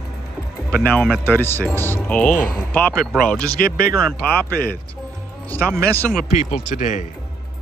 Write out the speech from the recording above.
But now I'm at 36. Oh, pop it, bro. Just get bigger and pop it. Stop messing with people today.